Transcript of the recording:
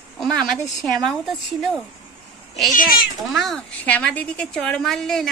ওমা, আমাদের শ্যামাও তো ছিল। এই দেখ ওমা, শ্যামা দিদিকে চড় মারলেন।